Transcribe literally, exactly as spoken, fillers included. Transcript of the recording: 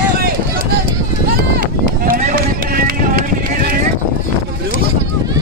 समय को देखते रहेंगे।